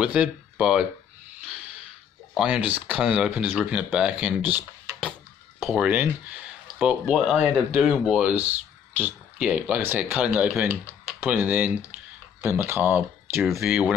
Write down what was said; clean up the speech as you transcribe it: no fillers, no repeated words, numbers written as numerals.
With it, but I am just cutting it open, just ripping it back and just pour it in. But what I ended up doing was just, yeah, like I said, cutting it open, putting it in, putting it in my car, do a review.